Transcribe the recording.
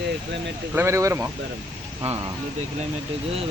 கிளைமேட்டுக்கு கிளைமேட்டுக்கு வருமோ? வரும். ஆ. இந்த கிளைமேட்டுக்கு.